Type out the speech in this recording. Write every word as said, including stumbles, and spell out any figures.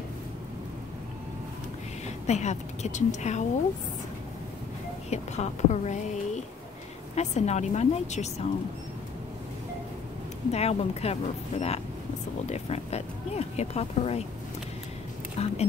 They have kitchen towels. Hip Hop Hooray. That's a Naughty by Nature song. The album cover for that was a little different, but yeah, Hip Hop Hooray. Um, and